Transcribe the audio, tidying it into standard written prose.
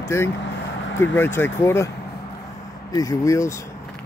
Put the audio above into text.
Thing. Good right side quarter. Here's your wheels.